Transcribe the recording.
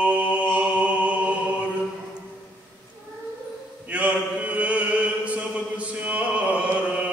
Iar când s-a făcut seară,